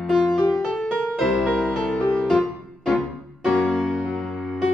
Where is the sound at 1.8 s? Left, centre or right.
Left.